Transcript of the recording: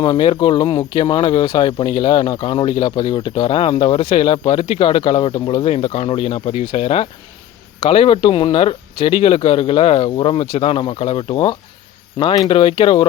நம்ம மேற்கொள்ளும் முக்கியமான விவசாய பணிகளை நான் காணொலிகளாக பதிவிட்டுட்டு வரேன். அந்த வரிசையில் பருத்திக்காடு களை வெட்டும் பொழுது இந்த காணொலியை நான் பதிவு செய்கிறேன். களை வெட்டும் முன்னர் செடிகளுக்கு அருகில் உரம் வச்சு தான் நம்ம களை வெட்டுவோம். நான் இன்று வைக்கிற உரம்.